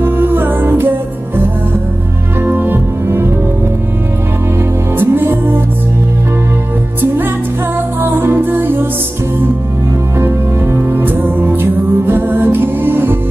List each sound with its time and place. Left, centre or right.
0.0 s music: right
2.4 s music: right
4.9 s music: right
8.0 s music: right
10.1 s music: right